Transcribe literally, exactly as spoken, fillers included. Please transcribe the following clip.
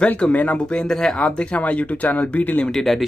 Welcome, मेरा नाम भूपेंद्र है, आप देख रहे हैं हमारा YouTube channel B T limited.